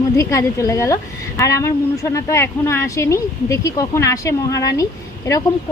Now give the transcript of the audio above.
মধ্যেই কাজে চলে গেল। আর আমার মনুসোনা তো এখনও আসেনি, দেখি কখন আসে মহারানী। এরকম।